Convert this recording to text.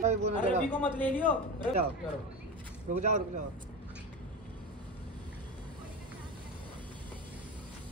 अरे रवि को मत ले लियो। रुक जाओ रुक जाओ।